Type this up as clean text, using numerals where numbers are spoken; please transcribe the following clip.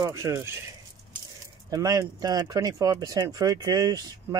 Boxes. They made 25% fruit juice.